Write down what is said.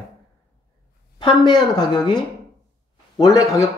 판매한 가격이 원래 가격.